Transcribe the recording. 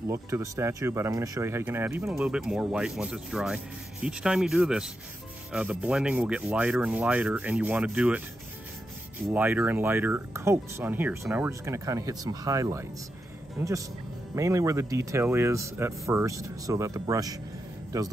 look to the statue, but I'm going to show you how you can add even a little bit more white once it's dry. Each time you do this, the blending will get lighter and lighter, and you want to do it lighter and lighter coats on here. So now we're just going to kind of hit some highlights and just mainly where the detail is at first so that the brush does the